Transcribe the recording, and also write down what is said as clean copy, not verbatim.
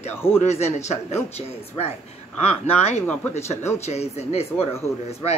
The Hooters and the Chalunches, right? No, I ain't even gonna put the Chalunches in this or the Hooters, right?